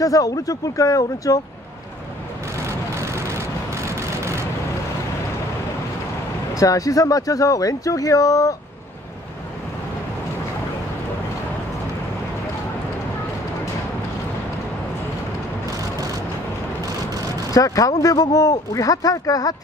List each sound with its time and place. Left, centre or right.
0.0 s a man's voice: left
2.5 s vehicle: right
6.5 s a man's voice: left
17.5 s a man's voice: left